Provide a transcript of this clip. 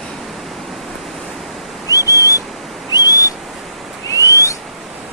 (no speech)